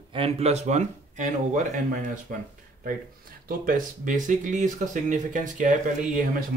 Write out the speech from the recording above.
n plus 1 n over n minus 1, right. तो basically इसका significance क्या है पहले ये हमें।